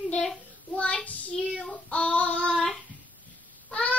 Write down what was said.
What you are.